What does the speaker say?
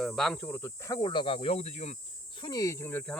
망 쪽으로 또 타고 올라가고 여기도 지금 순이 지금 이렇게 하나.